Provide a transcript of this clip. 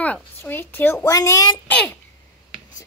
Row. 3, 2, 1, and.